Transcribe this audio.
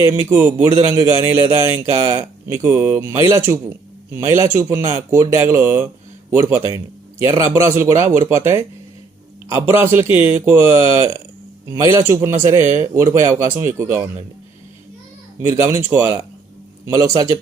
మీకు బూడిద రంగు కానీ లేదా ఇంకా మీకు మైలా చూపు ఉన్న కోడి డాగలో ఓడిపోతాయండి. ఎర్ర అబ్రాసులు కూడా ఓడిపోతాయి. అబ్రాసులకి మైలా చూపు ఉన్నా సరే ఓడిపోయే అవకాశం ఎక్కువగా ఉందండి. మీరు గమనించుకోవాలా. మళ్ళీ ఒకసారి.